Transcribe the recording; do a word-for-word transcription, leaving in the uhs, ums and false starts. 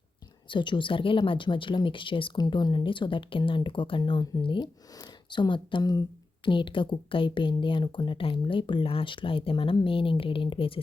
So చూసారుగా, ఇలా మధ్య మధ్యలో మిక్స్ చేసుకుంటూ ఉండండి, సో that కింద అంటుకోకుండా ఉంటుంది. సో మొత్తం నీట్గా కుక్ అయిపోయింది అనుకున్న టైంలో ఇప్పుడు లాస్ట్లో అయితే మనం మెయిన్ ఇంగ్రీడియంట్ వేసేసి.